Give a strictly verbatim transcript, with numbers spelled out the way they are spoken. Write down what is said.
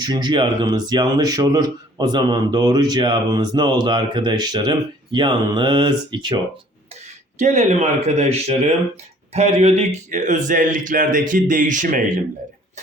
Üçüncü yargımız yanlış olur. O zaman doğru cevabımız ne oldu arkadaşlarım? Yalnız iki oldu. Gelelim arkadaşlarım periyodik özelliklerdeki değişim eğilimleri.